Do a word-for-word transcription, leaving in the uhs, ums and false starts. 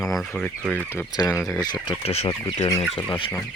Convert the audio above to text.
আমার Faridpur YouTube channel থেকে ছোট্ট একটা শর্ট ভিডিও নিয়ে চলে আসলাম।